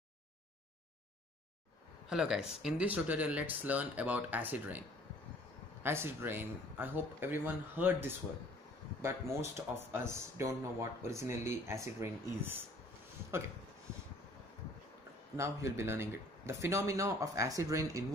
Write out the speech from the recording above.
Hello guys, in this tutorial let's learn about acid rain. Acid rain, I hope everyone heard this word, but most of us don't know what originally acid rain is. Okay, now you'll be learning it. The phenomena of acid rain involves